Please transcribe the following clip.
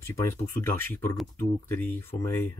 Případně spoustu dalších produktů, který Fomei